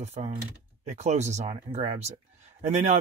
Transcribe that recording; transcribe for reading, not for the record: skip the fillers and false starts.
The phone, it closes on it and grabs it. And then